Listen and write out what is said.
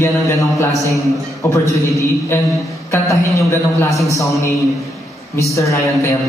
Ng ganong klaseng opportunity and kantahin yung ganong klaseng song ni Mr. Ryan Cayabyab.